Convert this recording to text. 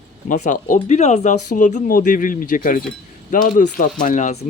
Masal, o biraz daha suladın mı o devrilmeyecek aracım. Daha da ıslatman lazım.